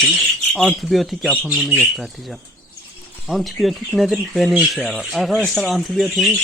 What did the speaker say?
Antibiyotik yapımını göstereceğim. Antibiyotik nedir ve ne işe yarar? Arkadaşlar, antibiyotiğin